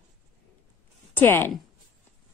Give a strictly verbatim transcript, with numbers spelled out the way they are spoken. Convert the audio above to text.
ten.